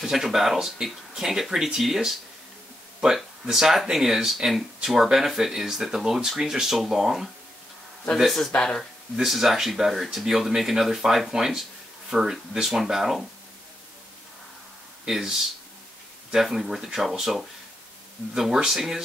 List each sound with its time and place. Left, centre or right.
0.0 s speech: centre
3.4 s speech: centre
8.5 s speech: centre
9.1 s speech: centre
15.0 s speech: centre